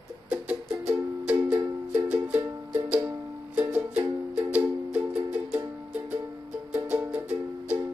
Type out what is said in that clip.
(no speech)